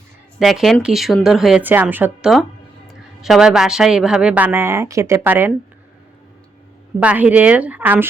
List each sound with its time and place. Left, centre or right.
0.3 s speech: centre
7.0 s speech: centre